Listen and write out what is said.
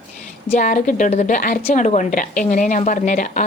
Jar ഇട്ടെടുത്തിട്ട് അരച്ചങ്ങോട്ട് കൊണ്ടുവരാം. എങ്ങനെയാണ് ഞാൻ പറഞ്ഞുതരാം.